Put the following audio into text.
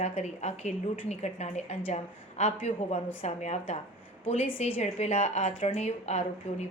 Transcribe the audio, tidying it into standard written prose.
કરી આખી લૂંટની ઘટનાને અંજામ આપ્યો હોવાનું સામે આવતા પોલીસે ઝડપેલા આ ત્રણેય આરોપીઓની.